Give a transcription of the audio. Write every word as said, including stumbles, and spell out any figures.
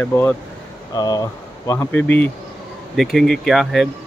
बहुत। आ, वहाँ पे भी देखेंगे क्या है।